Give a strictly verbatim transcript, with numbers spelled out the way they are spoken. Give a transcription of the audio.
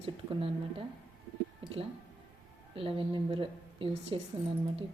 చుట్టుకున్నాను అనమాట. ఇట్లా eleven number use చేస్తున్నాను అనమాట.